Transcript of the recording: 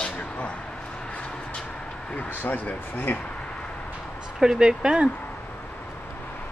In your car. Look at the size of that fan. It's a pretty big fan.